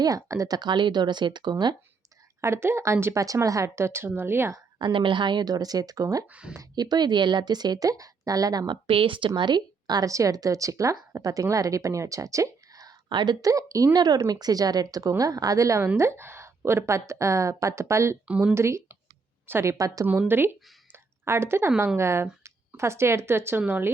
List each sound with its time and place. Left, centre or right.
0.0 s speech: right
0.4 s speech: right
2.4 s a woman's voice: right
4.8 s speech: right
6.2 s speech: centre
6.7 s speech: right
10.1 s a woman's voice: right
13.1 s speech: right
13.4 s a woman's voice: right
18.3 s speech: centre
18.5 s speech: right
20.9 s a sound: right
21.9 s speech: right